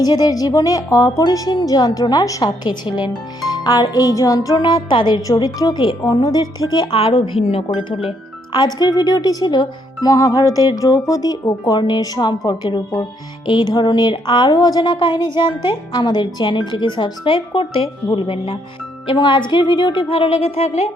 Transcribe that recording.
নিজেদের জীবনে অপরিসীম যন্ত্রণার সাক্ষী ছিলেন, আর এই যন্ত্রণা তাদের চরিত্রকে অন্যদের থেকে আরও ভিন্ন করে তোলে। আজকের ভিডিওটি ছিল মহাভারতের দ্রৌপদী ও কর্ণের সম্পর্কের উপর। এই ধরনের আরও অজানা কাহিনী জানতে আমাদের চ্যানেলটিকে সাবস্ক্রাইব করতে ভুলবেন না এবং আজকের ভিডিওটি ভালো লেগে থাকলে।